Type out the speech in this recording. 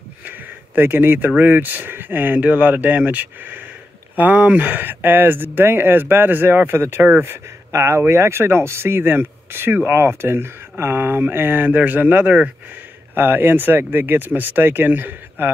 They can eat the roots and do a lot of damage. As bad as they are for the turf, we actually don't see them too often. And there's another insect that gets mistaken.